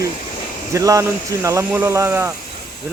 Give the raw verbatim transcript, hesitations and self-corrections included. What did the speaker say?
జిల్లా నుంచి నల్లమూలలాగా.